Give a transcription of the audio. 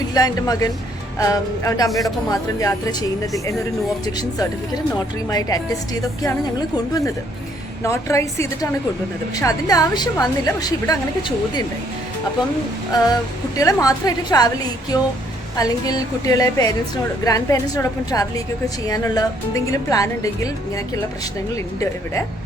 ഇല്ല എന്റെ മകൻ അവന്റെ അമ്മയോടൊപ്പം മാത്രം യാത്ര ചെയ്യുന്നതിൽ എന്നൊരു no objection certificate നോട്ടറിയുമായിട്ട് attest ചെയ്തൊക്കെയാണ് ഞങ്ങൾ കൊണ്ടുവന്നത്. നോട്ടറൈസ് ചെയ്തിട്ടാണ് കൊണ്ടുവന്നത്. പക്ഷെ അതിന്റെ ആവശ്യം വന്നില്ല. പക്ഷെ ഇവിടെ അങ്ങനെയൊക്കെ ചോദ്യം ഉണ്ടായി. അപ്പം കുട്ടികളെ മാത്രമായിട്ട് ട്രാവൽ ചെയ്യിക്കുകയോ അല്ലെങ്കിൽ കുട്ടികളെ പേരൻസിനോട് ഗ്രാൻഡ് പേരൻസിനോടൊപ്പം ട്രാവൽ ചെയ്യുകയൊക്കെ ചെയ്യാനുള്ള എന്തെങ്കിലും പ്ലാൻ ഉണ്ടെങ്കിൽ ഇങ്ങനെയൊക്കെയുള്ള പ്രശ്നങ്ങളുണ്ട് ഇവിടെ.